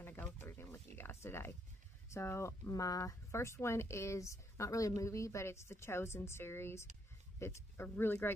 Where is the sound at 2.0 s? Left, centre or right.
Left.